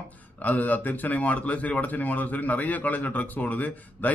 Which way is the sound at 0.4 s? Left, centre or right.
Left.